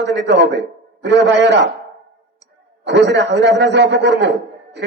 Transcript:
নিতে হবে। প্রিয় ভাইয়েরা, হাসিনা যে অপকর্ম।